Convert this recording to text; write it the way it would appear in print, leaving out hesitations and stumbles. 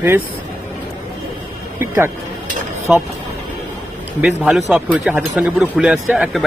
Fresh, ঠিকঠাক soft, বেশ ভালো সফট হয়েছে, হাতের সঙ্গে পুরো খুলে আসছে। একটা।